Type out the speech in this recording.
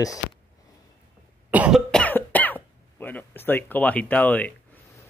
Bueno, estoy como agitado de.